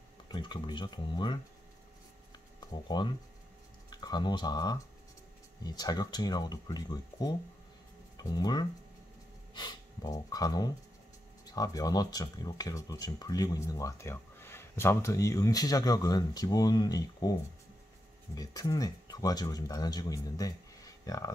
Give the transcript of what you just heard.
보통 이렇게 불리죠. 동물 보건 간호사 이 자격증이라고도 불리고 있고, 동물 뭐 간호사 면허증 이렇게로도 지금 불리고 있는 것 같아요. 그래서 아무튼 이 응시 자격은 기본이 있고 이게 특례 두 가지로 지금 나눠지고 있는데,